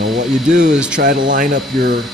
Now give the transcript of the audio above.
What you do is try to line up your